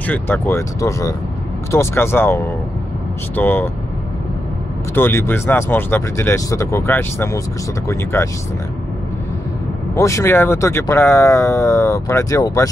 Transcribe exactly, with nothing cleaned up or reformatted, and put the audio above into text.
Что это такое? Это тоже... Кто сказал, что кто-либо из нас может определять, что такое качественная музыка, что такое некачественная? В общем, я в итоге про... проделал большой